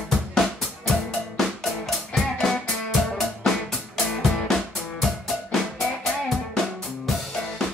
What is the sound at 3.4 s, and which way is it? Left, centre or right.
Music, centre.